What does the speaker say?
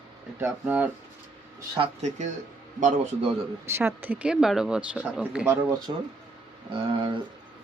এটা আপনার 7 থেকে 12 বছর দেওয়া যাবে। 7 থেকে 12 বছর। 7 থেকে 12 বছর। আর।